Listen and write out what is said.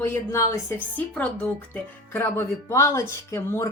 Поєдналися всі продукти: крабові палички, морква.